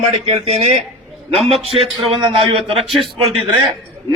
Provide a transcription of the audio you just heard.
ಮಾಡಿ ಕೇಳ್ತೇನೆ, ನಮ್ಮ ಕ್ಷೇತ್ರವನ್ನ ನಾವಿವತ್ತು ರಕ್ಷಿಸಿಕೊಳ್ದಿದ್ರೆ.